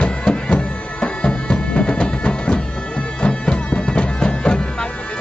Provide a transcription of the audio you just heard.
(no speech)